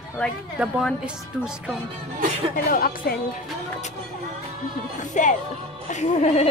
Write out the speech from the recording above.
Like, the bond is too strong. Hello, Axel. Axel.